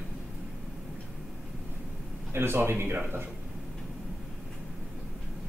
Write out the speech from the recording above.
Eller så har vi ingen gravitation.